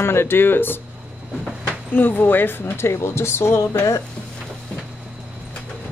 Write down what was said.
I'm going to do is move away from the table just a little bit.